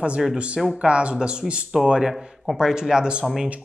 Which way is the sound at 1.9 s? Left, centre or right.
Right.